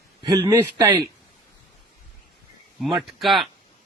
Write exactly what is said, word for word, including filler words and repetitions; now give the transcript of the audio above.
फिल्मी स्टाईल मटका.